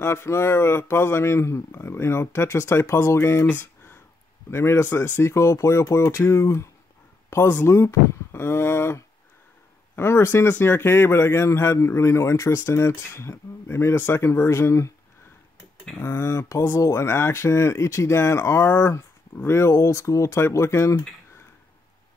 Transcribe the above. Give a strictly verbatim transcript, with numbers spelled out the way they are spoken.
Not familiar with puzzle. I mean, you know, Tetris type puzzle games. They made a sequel, Puyo Puyo two, Puzzloop. Uh, I remember seeing this in the arcade, but again, hadn't really no interest in it. They made a second version. Uh, Puzzle and Action, Ichidan R, real old school type looking.